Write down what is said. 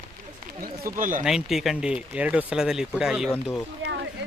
90 ಕಂಡಿ ಎರಡು ಸ್ಥಳದಲ್ಲಿ ಕೂಡ ಈ ಒಂದು.